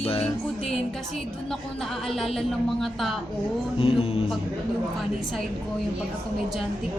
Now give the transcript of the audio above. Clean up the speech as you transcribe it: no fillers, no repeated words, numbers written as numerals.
Feeling ko din kasi doon ako naaalala ng mga tao, yung funny side ko, yung pagka-komedyante.